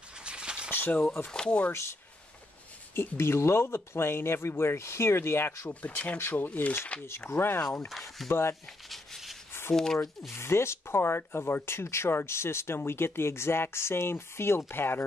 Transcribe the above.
So, of course, below the plane, everywhere here, the actual potential is ground, but for this part of our two-charge system, we get the exact same field pattern.